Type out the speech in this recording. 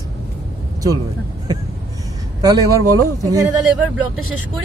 চলবে। তাহলে এবার বলো তুমি। এখানে তাহলে এবার ব্লগটা শেষ করি।